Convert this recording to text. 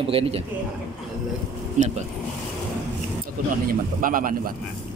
Pakai ini aja. Nan pa. Aku nuan ini nyaman. Ban, ban, ban, ban.